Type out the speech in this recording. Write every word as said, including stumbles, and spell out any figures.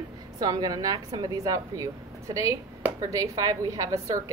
So I'm gonna knock some of these out for you. Today, for day five, we have a circus.